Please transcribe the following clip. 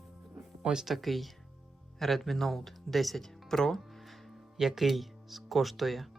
Ось такий Redmi Note 10 Pro, який коштує.